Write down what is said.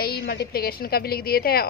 Multiplication का भी लिख दिए थे।